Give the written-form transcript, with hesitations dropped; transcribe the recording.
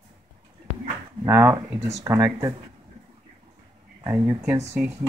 Now it is connected, and you can see